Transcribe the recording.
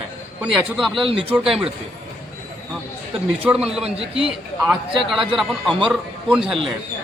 पण याच्यातून आपल्याला निचोड काय मिळते? तर निचोड म्हणलं म्हणजे की आजच्या काळात जर आपण अमर कोण झालेले आहेत?